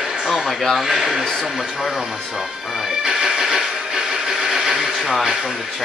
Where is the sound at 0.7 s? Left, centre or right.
Centre.